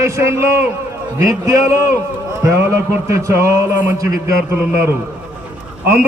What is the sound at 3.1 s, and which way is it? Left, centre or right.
Speech, right.